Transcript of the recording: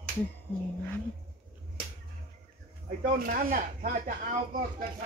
ไอ้ต้นนั้นน่ะ ถ้าจะเอาก็จะ